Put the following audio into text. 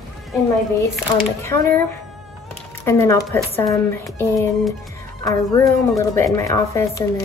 In my vase on the counter, and then I'll put some in our room, a little bit in my office, and then